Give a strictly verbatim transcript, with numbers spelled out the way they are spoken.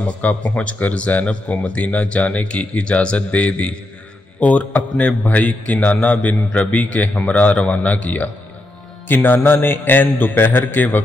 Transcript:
मक्का पहुंचकर ज़ैनब को मदीना जाने की इजाज़त दे दी और अपने भाई किनाना बिन रबी के हमरा रवाना किया। किनाना ने ऐन दोपहर के वक्त।